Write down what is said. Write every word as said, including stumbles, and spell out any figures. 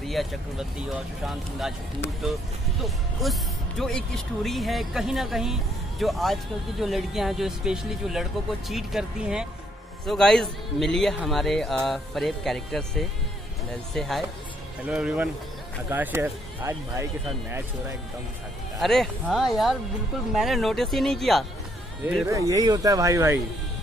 रिया चक्रवर्ती और सुशांत सिंह राजपूत, तो उस जो एक स्टोरी है कहीं ना कहीं जो आजकल की जो लड़कियां हैं जो स्पेशली जो लड़कों को चीट करती हैं। सो गाइज मिलिए हमारे फरेब कैरेक्टर से, से हाय। हेलो एवरीवन, आकाश यार, आज भाई के साथ मैच हो रहा है एकदम। अरे हाँ यार बिल्कुल, मैंने नोटिस ही नहीं किया। यही होता है भाई भाई।